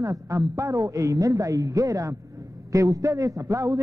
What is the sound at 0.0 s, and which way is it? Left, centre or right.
A man's voice, right.